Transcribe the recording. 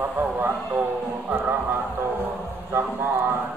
Bhagavato arahato sammā